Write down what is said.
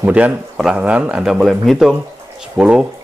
Kemudian perlahan Anda mulai menghitung 10,